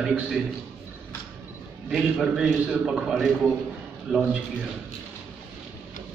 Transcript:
तारीख से देश भर में इस पखवाड़े को लॉन्च किया।